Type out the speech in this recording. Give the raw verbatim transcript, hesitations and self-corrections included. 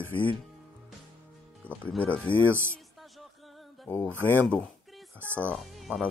Vídeo pela primeira vez, ou vendo essa maravilha.